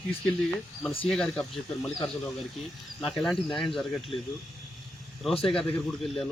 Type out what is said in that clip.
తీసుకెళ్ళి మన సీఏ గారికి అప్పచెప్పారు, మల్లికార్జునరావు గారికి. నాకు ఎలాంటి న్యాయం జరగట్లేదు. రోసయ్య గారి దగ్గర కూడా వెళ్ళాను.